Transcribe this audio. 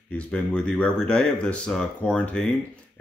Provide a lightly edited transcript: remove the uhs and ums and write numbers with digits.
He's been with you every day of this quarantine.